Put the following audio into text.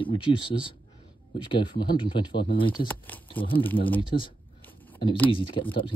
Reducers, which go from 125mm to 100mm, and it was easy to get the ducting.